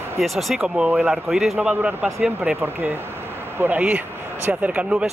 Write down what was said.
Y eso sí, como el arco iris no va a durar para siempre, porque por ahí se acercan nubes.